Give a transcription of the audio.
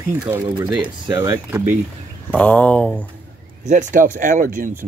Pink all over this, so that could be. Oh. That stops allergens.